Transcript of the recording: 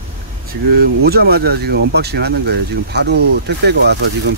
지금 오자마자 지금 언박싱 하는 거예요. 지금 바로 택배가 와서 지금.